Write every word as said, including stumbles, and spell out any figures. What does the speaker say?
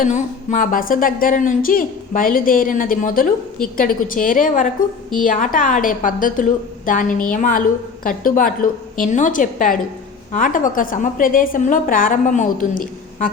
అతను మా బస దగ్గర నుంచి బయలుదేరినది మొదలు ఇక్కడకు చేరే వరకు ఈ ఆట ఆడే పద్ధతులు, దాని నియమాలు, కట్టుబాట్లు ఎన్నో చెప్పాడు. ఆట ఒక సమ ప్రదేశంలో ప్రారంభమవుతుంది.